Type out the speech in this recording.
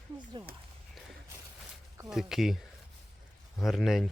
Не зривай. Клас. Такий гарненький.